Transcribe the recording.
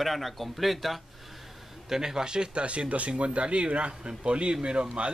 Membrana completa. Tenés ballesta de 150 libras, en polímero, en madera.